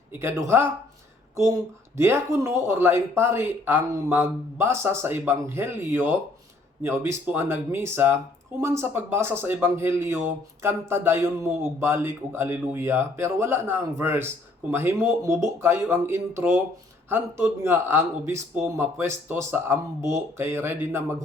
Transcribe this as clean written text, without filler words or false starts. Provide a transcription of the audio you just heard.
Ikaduha, kung diakono or laing pari ang magbasa sa ebanghelyo, nya obispo ang nagmisa, human sa pagbasa sa ebanghelyo, kanta dayon mo og balik og Alleluia, pero wala na ang verse. Kung mahimo, mubo kayo ang intro hantod nga ang obispo mapwesto sa ambo kay ready na mag.